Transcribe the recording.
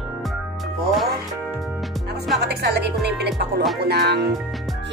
Ko. Tapos mga katex, lalagay ko na yung pinagpakuluan ko ng